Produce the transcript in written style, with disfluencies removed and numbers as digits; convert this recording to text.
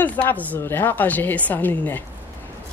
Zaf zor e, haqa jî hêsan nîne.